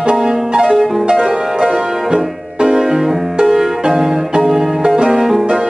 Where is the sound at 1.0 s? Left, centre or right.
Centre.